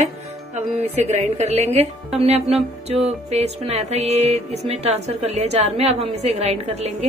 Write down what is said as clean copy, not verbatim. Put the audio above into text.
अब हम इसे ग्राइंड कर लेंगे। हमने अपना जो पेस्ट बनाया था ये इसमें ट्रांसफर कर लिया जार में। अब हम इसे ग्राइंड कर लेंगे।